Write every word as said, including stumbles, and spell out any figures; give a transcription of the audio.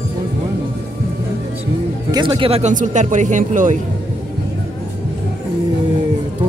Muy bueno. Sí. ¿Qué es lo que va a consultar, por ejemplo, hoy? Eh,